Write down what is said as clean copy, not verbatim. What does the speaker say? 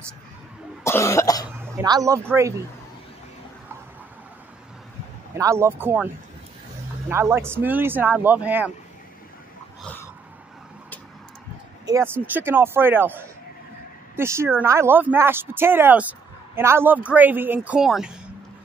And I love gravy. And I love corn. And I like smoothies and I love ham. I have some chicken Alfredo this year, and I love mashed potatoes. And I love gravy and corn.